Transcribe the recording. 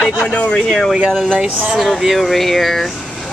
Big window over here. We got a nice little view over here.